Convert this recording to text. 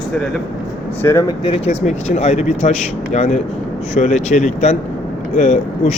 Gösterelim. Seramikleri kesmek için ayrı bir taş, yani şöyle çelikten uç.